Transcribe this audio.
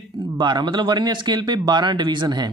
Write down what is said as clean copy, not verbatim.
12, मतलब vernier scale पे 12 division है।